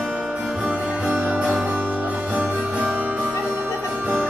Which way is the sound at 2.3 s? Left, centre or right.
Right.